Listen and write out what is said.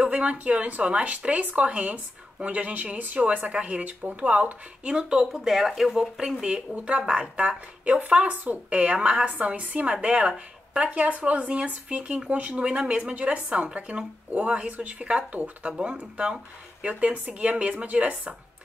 Eu venho aqui, olha só, nas três correntes, onde a gente iniciou essa carreira de ponto alto, e no topo dela eu vou prender o trabalho, tá? Eu faço amarração em cima dela para que as florzinhas fiquem, continuem na mesma direção, para que não corra risco de ficar torto, tá bom? Então, eu tento seguir a mesma direção.